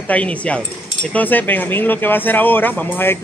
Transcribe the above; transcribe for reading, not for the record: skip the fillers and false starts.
Está iniciado. Entonces Benjamín lo que va a hacer ahora, vamos a ver.